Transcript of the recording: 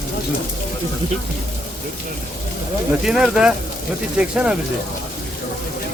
Metin nerede? Metin, çeksene bizi.